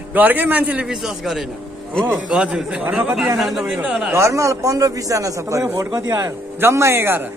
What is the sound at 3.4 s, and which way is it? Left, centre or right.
Speech, centre.